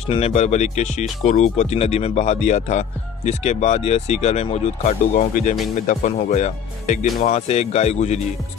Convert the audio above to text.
ने बर्बरीक के शीश को रूपवती नदी में बहा दिया था, जिसके बाद यह सीकर में मौजूद खाटू गांव की जमीन में दफन हो गया। एक दिन वहां से एक गाय गुजरी।